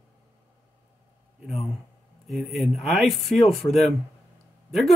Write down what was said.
You know, and I feel for them. They're going